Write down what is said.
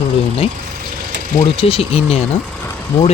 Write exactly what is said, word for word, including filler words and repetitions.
ఉన్నాయి. మూడు వచ్చేసి ఈయనే అన్న. మూడు.